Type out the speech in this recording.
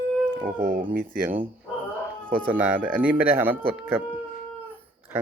โอ้โห มีเสียง โฆษณาด้วย อันนี้ไม่ได้หักน้ำกรดครับ